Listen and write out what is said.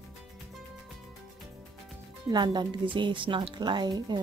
ለአንዳንድ ጊዜ snack ላይ።